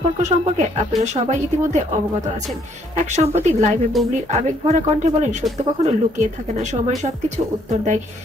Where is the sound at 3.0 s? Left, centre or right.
Right.